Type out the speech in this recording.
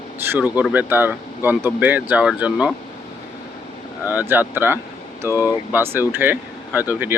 শুরু করবে তার গন্তব্যে যাওয়ার জন্য যাত্রা। তো বাসে উঠে হয়তো ভিডিও।